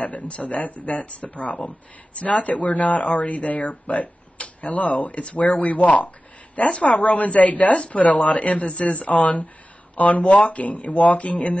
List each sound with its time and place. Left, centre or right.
0.0 s speech: left